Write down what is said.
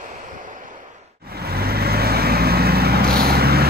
(no speech)